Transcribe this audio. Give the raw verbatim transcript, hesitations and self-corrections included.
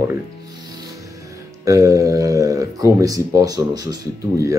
Eh, come si possono sostituire?